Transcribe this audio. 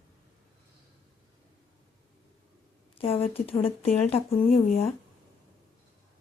त्यावरती थोडं तेल टाकून घेऊया.